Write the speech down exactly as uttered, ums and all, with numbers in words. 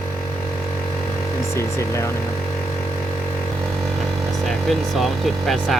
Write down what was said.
ขึ้นสีเสร็จแล้วนะครับ กระแสขึ้น สองจุดแปดสาม